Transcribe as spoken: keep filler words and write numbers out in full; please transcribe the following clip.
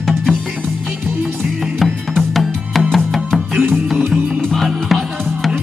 두 새끼 동생 뜬구름만 하나.